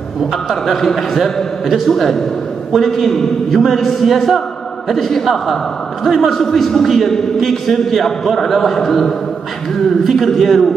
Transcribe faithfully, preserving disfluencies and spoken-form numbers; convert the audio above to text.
مؤطر داخل الأحزاب، هذا سؤال، ولكن يمارس السياسة هذا شيء آخر. يقدر يمارسو فيسبوكيا، كيكتب كيعبر على واحد واحد الفكر ديالو.